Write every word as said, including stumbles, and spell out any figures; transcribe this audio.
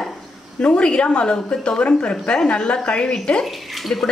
நூறு கிராம் அளவுக்கு துவரம் பருப்பை நல்லா கழுவிட்டு இது கூட